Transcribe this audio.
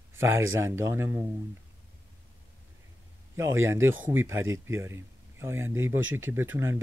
فرزندانمون یه آینده خوبی پدید بیاریم، یه آینده‌ای باشه که بتونن.